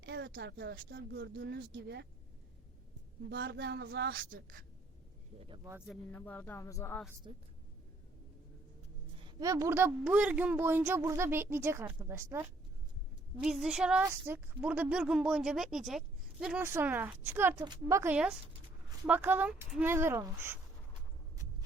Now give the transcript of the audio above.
Evet arkadaşlar, gördüğünüz gibi bardağımızı astık. Şöyle vazelinle bardağımızı astık. Ve burada bir gün boyunca burada bekleyecek arkadaşlar. Biz dışarı astık. Burada bir gün boyunca bekleyecek. Bir gün sonra çıkartıp bakacağız. Bakalım neler olmuş.